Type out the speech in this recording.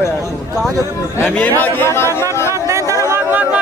कहाँ? मैम ये मार्क, ये मार्क, ये मार्क।